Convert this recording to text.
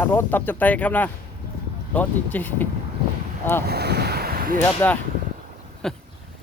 ร้อนตับจะแตกครับนะ ร้อนจริงๆ อ้าว นี่ครับนะ